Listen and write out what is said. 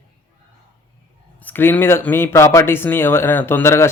Screen మీద మీ ప్రాపర్టీస్ని ఎవరైనా తొందరగా.